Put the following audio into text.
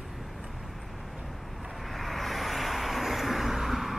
(no speech)